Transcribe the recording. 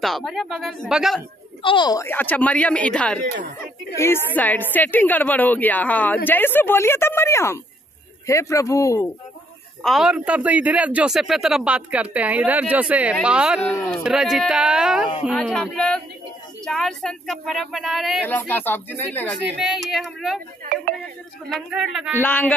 तब बगल। ओ अच्छा, मरियम इधर इस साइड सेटिंग गड़बड़ हो गया। हाँ जैसे बोलिए तब मरियम, हे प्रभु। और तब तो इधर जोसेफ तरफ बात करते हैं, इधर जोसेफ और रजिता। आज हम लोग चार संत का पर्व मना रहे हैं, सब्जी नहीं लेगा जी। में ये हम लोग लंगर लगा।